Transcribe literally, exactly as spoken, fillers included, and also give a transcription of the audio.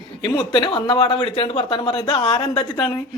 ഈ മുത്തനെ വന്ന പാടെ വിളിച്ചാണ്ട് വർത്താനം പറഞ്ഞത് ഇത് ആരെന്താ വെച്ചിട്ടാണ്?